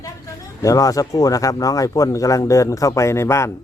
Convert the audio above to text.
เดี๋ยวรอสักครู่นะครับ น้องไอพ่นกำลังเดินเข้าไปในบ้าน